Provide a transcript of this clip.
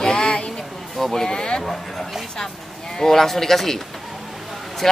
Ya, ini bumbunya. Oh, boleh, boleh. Ini sambalnya. Oh, langsung dikasih.